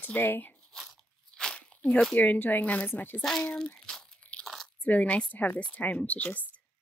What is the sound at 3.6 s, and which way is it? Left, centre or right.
Crumpling, centre.